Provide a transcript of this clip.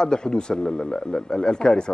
حدوث الكارثة.